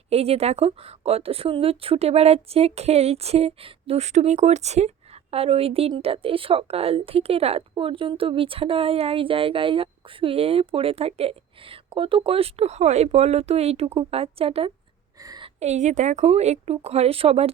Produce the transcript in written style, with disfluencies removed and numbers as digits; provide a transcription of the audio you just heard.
এই যে দেখো কত সুন্দর ছুটে বেড়াচ্ছে, খেলছে, দুষ্টুমি করছে। আর ওই দিনটাতে সকাল থেকে রাত পর্যন্ত বিছানায় এক জায়গায় শুয়ে পড়ে থাকে। কত কষ্ট হয় বলো তো এইটুকু বাচ্চাটার। এই যে দেখো একটু ঘরে সবার।